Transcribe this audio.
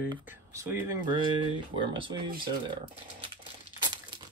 Sleeving break. Where are my sleeves? There they are.